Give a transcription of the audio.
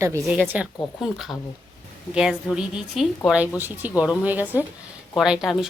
বেজে গেছে, আর কখন খাবো? গ্যাস ধরিয়ে দিয়েছি, কড়াই বসিয়েছি, গরম হয়ে গেছে। কড়াইটা আমি।